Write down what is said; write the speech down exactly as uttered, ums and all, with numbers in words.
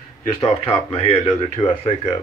Just off the top of my head, those are two I think of.